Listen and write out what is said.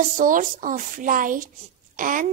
The source of light and